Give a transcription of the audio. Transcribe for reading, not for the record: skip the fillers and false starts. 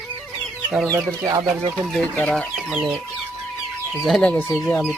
কারণ এদেরকে আদার যখন দেই তারা মানে যায় না গেছে যে আমি।